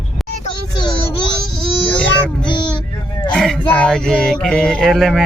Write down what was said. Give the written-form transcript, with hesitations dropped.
B C D E F G H I J K L M.